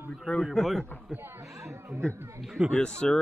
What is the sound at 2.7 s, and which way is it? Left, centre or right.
Speech, centre.